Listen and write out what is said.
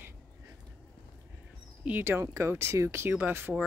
You don't go to Cuba for